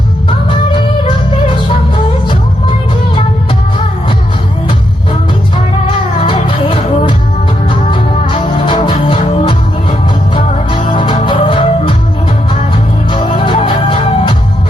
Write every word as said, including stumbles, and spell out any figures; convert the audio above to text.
আমার এই রূপের সকল তোমায় দিলাম তাই, তুমি ছাড়া আর কেহ নাই। মনের ভিতরে, মনের বাহিরে।